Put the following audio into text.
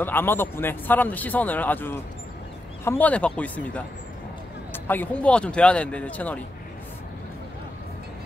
아마 덕분에 사람들 시선을 아주 한 번에 받고 있습니다. 하긴 홍보가 좀 돼야 되는데 내 채널이.